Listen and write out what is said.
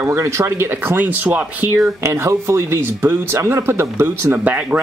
We're going to try to get a clean swap here, and hopefully these boots. I'm going to put the boots in the background.